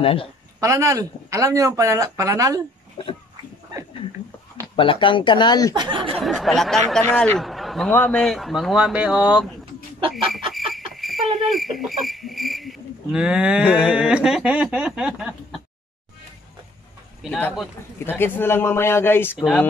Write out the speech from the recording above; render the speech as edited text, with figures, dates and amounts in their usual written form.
Palanal. Alam niyo yung palanal? Palakang kanal. Palakang kanal. Manguha me og palanal. Pinaabot. Kita kits na lang mamaya guys kung